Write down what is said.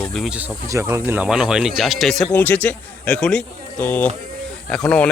বিমিচে সব কিছু এখনও কিন্তু নামানো হয়নি, জাস্ট এসে পৌঁছেছে এখনই। তো এখনও অনেক।